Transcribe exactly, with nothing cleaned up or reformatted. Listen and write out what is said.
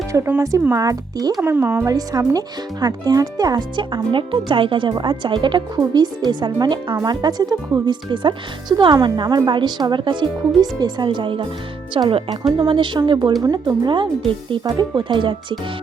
ছোটো মাসি মাঠ দিয়ে আমার মামা বাড়ির সামনে হাঁটতে হাঁটতে আসছে। আমরা একটা জায়গা যাব, আর জায়গাটা খুবই স্পেশাল, মানে আমার কাছে তো খুবই স্পেশাল, শুধু আমার না, আমার বাড়ির সবার কাছে খুবই স্পেশাল জায়গা। চলো এখন তোমাদের সঙ্গে বলবো না, তোমরা দেখতেই পাবে কোথায় যাচ্ছি।